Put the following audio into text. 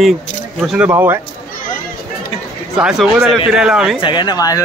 रोशनचा भाऊ आहे. सोबत आलो फिरायला आम्ही. सगळ्यांना माझं.